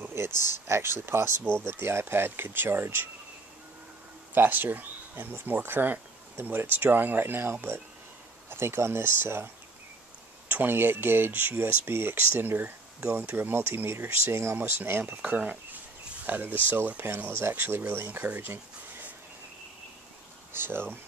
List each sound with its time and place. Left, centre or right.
0.0 s speech: right
4.3 s speech: right
10.5 s speech: right
14.6 s speech: right
15.0 s speech: right
20.5 s speech: right